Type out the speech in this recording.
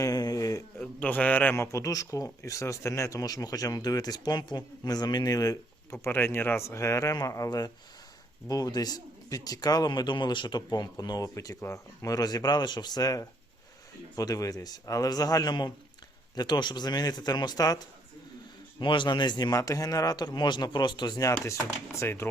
До ГРМ подушку і все остальне, тому що ми хочемо дивитись помпу. Ми замінили попередній раз ГРМ, але був десь підтікало, ми думали, що то помпа нова потекла. Ми розібрали, щоб все подивитись. Але в загальному, для того, щоб замінити термостат, можна не знімати генератор, можна просто зняти цей дрот.